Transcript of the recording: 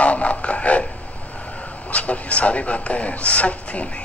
आपका है, उस पर ये सारी बातें सजती नहीं।